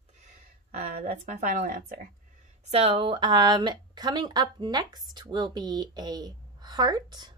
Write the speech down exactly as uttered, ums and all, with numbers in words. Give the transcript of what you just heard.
Uh, that's my final answer. So um, coming up next will be a heart.